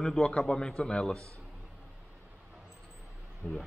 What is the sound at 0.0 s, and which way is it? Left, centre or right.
Speech, centre.